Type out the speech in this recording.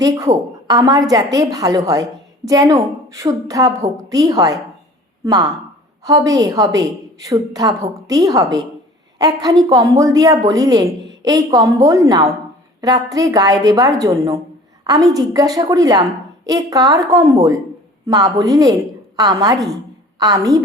দেখো আমার যাতে ভালো হয়, যেন শুদ্ধা ভক্তি হয়। মা, হবে হবে, শুদ্ধা ভক্তি হবে। একখানি কম্বল দিয়া বলিলেন, এই কম্বল নাও, রাত্রে গায়ে দেবার জন্য। আমি জিজ্ঞাসা করিলাম, এ কার কম্বল? মা বলিলেন, আমারই, আমি।